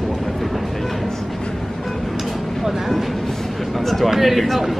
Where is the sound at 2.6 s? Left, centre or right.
Centre.